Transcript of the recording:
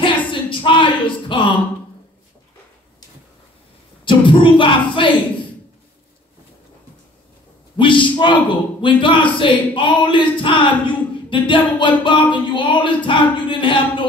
Tests and trials come to prove our faith. We struggle. When God say, all this time the devil wasn't bothering you, all this time you didn't have no